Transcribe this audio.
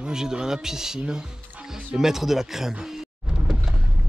J'ai devant la piscine et mettre de la crème.